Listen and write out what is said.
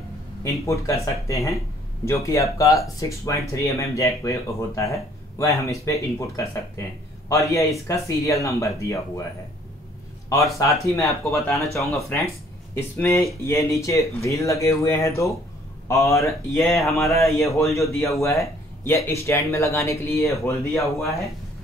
Input कर सकते हैं, जो कि आपका 6.3 mm जैक पे होता है, वह हम इस पे इनपुट कर सकते हैं। और यह इसका सीरियल नंबर दिया हुआ है। और साथ ही मैं आपको बताना चाहूँगा फ्रेंड्स, इसमें ये नीचे व्हील लगे हुए हैं दो, और यह हमारा ये होल जो दिया हुआ है यह स्टैंड में लगाने के लिए ये होल दिया हुआ है।